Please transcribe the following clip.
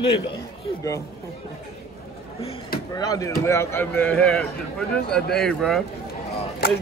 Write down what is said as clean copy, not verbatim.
Nigga. You dumb. Bro, y'all need to lay out that man head for just a day, bro.